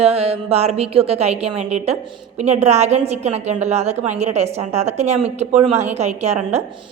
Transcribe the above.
Barbecue ഒക്കെ കഴിക്കാൻ വേണ്ടിയിട്ട്. പിന്നെ ഡ്രാഗൺ ചിക്കനൊക്കെ ഉണ്ടല്ലോ, അതൊക്കെ ഭയങ്കര ടേസ്റ്റാണ് കേട്ടോ. അതൊക്കെ ഞാൻ മിക്കപ്പോഴും വാങ്ങി കഴിക്കാറുണ്ട്.